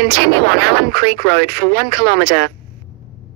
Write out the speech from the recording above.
Continue on Alum Creek Road for 1 kilometre.